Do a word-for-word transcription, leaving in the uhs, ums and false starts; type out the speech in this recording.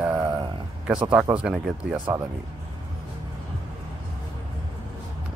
Uh, Queso Taco is gonna get the asada meat.